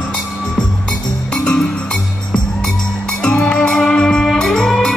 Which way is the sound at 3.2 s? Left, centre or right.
Centre.